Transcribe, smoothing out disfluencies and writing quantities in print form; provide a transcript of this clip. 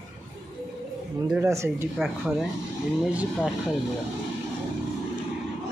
ମନ୍ଦିରଟା ସେଇଠି ପାଖରେ, NH ପାଖରେ ପୁରା।